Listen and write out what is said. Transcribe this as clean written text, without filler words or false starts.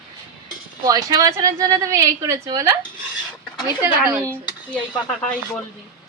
পয়সা বাঁচানোর জন্য তুমি এই করেছো বলো, মিথ্যে কথা বলছো। তুই এই কথাটাই বলবি।